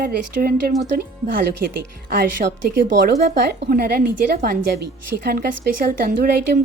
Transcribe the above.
রেস্টুরেন্টের মতনই ভালো খেতে। আর সব থেকে বড় ব্যাপার, ওনারা নিজেরা পাঞ্জাবি। সেখানকার স্পেশাল তন্দুর আইটেম।